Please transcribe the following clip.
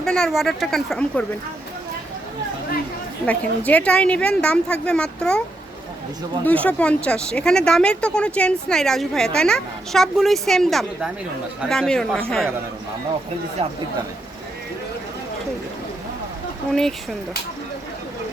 আর অর্ডারটা কনফার্ম করবেন। দেখেন, যেটাই নেবেন দাম থাকবে মাত্র 250। এখানে দামের তো কোনো চেঞ্জ নাই রাজু ভাইয়া, তাই না? সবগুলোই সেম দাম। দামি ওড়না, দামি ওড়না, হ্যাঁ। দামের ওড়না। আমরা অফার দিচ্ছি অর্ধেক দামে। অনেক সুন্দর।